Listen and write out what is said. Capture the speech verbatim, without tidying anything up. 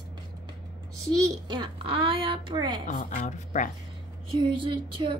She and all her breath. All out of breath. Jesus took.